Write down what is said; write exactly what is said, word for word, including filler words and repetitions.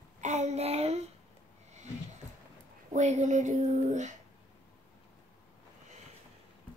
And then we're gonna do.